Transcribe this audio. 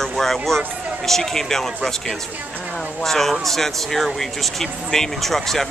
Where I work, and she came down with breast cancer. Oh, wow. So since here we just keep naming trucks after.